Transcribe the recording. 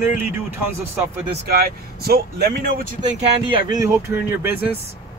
Literally do tons of stuff with this guy. So let me know what you think, Andy. I really hope to earn your business.